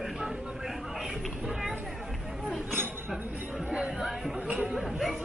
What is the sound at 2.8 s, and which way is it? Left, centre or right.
Clink, right.